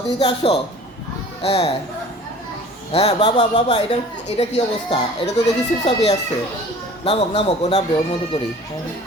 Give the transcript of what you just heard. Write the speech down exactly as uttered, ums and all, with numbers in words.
অদ্রিতা আসো। হ্যাঁ হ্যাঁ, বাবা বাবা, এটা এটা কি অবস্থা? এটা তো দেখি চুপচাপই আসছে। নামক নামক, ও নামবে ওর মতো করি। হ্যাঁ।